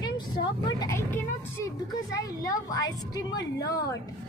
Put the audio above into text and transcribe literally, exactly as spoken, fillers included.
Cream shop, but I cannot see because I love ice cream a lot.